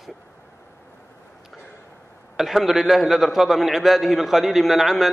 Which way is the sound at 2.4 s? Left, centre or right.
Centre.